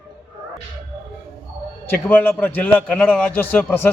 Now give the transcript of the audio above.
ಚಿಕ್ಕಬಳ್ಳಾಪುರ ಜಿಲ್ಲಾ ಕನ್ನಡ ರಾಜ್ಯೋತ್ಸವ ಪ್ರಶಸ್ತಿ.